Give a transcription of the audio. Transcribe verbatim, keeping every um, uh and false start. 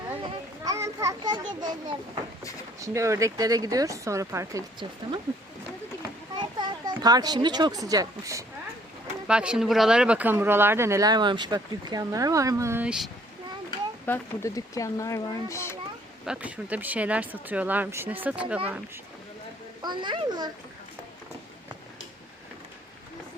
Anne, parka gidelim. Şimdi ördeklere gidiyoruz, sonra parka gideceğiz, tamam mı? Hayır, parka. Park şimdi çok sıcakmış. Bak şimdi buralara bakalım, buralarda neler varmış. Bak dükkanlar varmış. Nerede? Bak burada dükkanlar varmış. Bak şurada bir şeyler satıyorlarmış. Ne satıyorlarmış? Onlar mı?